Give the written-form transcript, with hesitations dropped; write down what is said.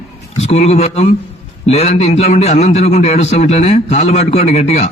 స్కూల్కు పోతాం, లేదంటే ఇంట్లో ఉండి అన్నం తినకుండా ఏడుస్తాం. ఇట్లనే కాళ్ళు పట్టుకోండి గట్టిగా.